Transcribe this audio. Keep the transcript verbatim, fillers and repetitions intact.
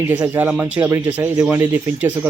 చేశారు, చాలా మంచిగా బ్రీడింగ్ చేశారు. ఇదిగోండి, ఇది ఫించెస్.